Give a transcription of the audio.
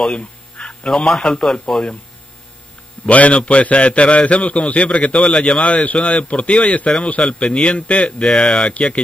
Podio, en lo más alto del podio. Bueno, pues te agradecemos como siempre que toda la llamada de Zona Deportiva y estaremos al pendiente de aquí a que